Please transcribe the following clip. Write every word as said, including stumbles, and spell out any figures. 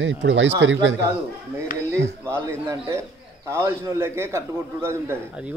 ఇప్పుడు వయసు పెరిగిపోయింది. కాదు, మీరు వెళ్ళి వాళ్ళు ఏంటంటే కావాల్సిన వాళ్ళకే కట్టుకొట్టుడు అది ఉంటుంది. అది.